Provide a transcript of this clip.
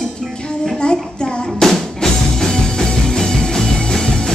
You can cut it like that.